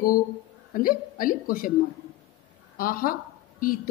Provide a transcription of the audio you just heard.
ಅಂದರೆ ಅಲ್ಲಿ question mark. ಆಹಾ, ಈ.